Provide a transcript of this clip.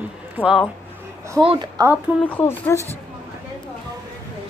Well, hold up. Let me close this.